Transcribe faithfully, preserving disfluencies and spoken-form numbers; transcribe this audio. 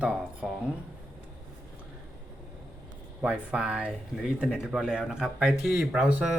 ต่อของ Wi-Fi หรืออินเทอร์เน็ตเรียบร้อยแล้วนะครับ ไปที่เบราว์เซอ